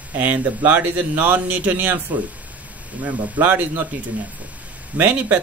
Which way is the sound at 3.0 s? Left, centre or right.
Right.